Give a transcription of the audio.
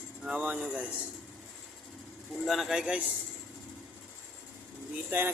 Tanawa nyo, guys. Pula na kay, guys. Hindi tayo na.